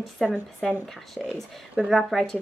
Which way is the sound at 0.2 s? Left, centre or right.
Centre.